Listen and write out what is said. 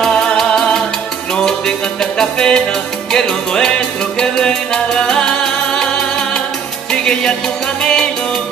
No tengan tanta pena, que lo nuestro quedó en nada. Sigue ya tu camino.